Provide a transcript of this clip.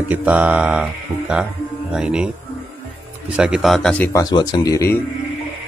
Kita buka. Nah, ini bisa kita kasih password sendiri.